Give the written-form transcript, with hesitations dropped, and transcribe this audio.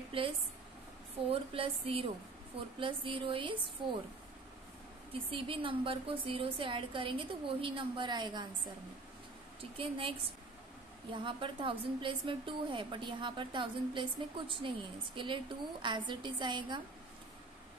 Place 4 plus 0, 4 plus 0 is 4। किसी भी number को 0 से ऐड करेंगे तो वही नंबर आएगा आंसर में, ठीक है। नेक्स्ट, यहाँ पर थाउजेंड प्लेस में 2 है, बट यहाँ पर थाउजेंड प्लेस में कुछ नहीं है, इसके लिए 2 as it is आएगा।